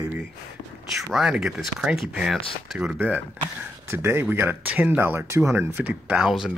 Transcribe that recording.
Baby, trying to get this cranky pants to go to bed. Today we got a $10 $250,000.